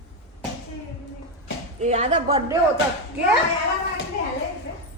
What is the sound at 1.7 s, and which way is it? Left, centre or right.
Speech, centre.